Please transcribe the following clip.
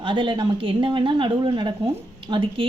அதில் நமக்கு என்ன வேணால் நடுவில் நடக்கும், அதுக்கே.